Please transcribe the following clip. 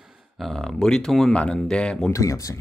머리통은 많은데 몸통이 없습니다.